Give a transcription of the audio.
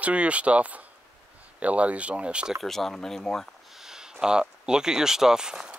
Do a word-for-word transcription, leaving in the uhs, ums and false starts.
Through your stuff. Yeah, a lot of these don't have stickers on them anymore. Uh, look at your stuff.